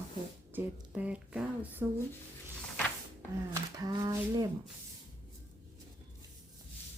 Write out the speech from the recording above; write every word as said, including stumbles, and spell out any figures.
หกเจ็ดแปดเก้าศูนย์ อ่าท้ายเล่ม